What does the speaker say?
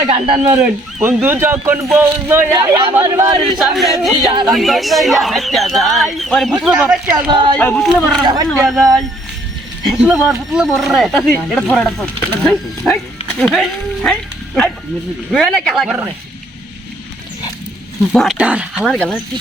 গান টান মারুন। বন্ধু যখন বউ লইয়া আমার বাড়ির সামনে দিয়া লইয়া হাইটা যায়। ওরে বুতলে ভর, ওরে বুতলে ভর, হাইটা যায়। বুতলে ভর, বুতলে ভর রে। এটা ধর, এটা ধর। না কালা করে মাটার হালার গালা।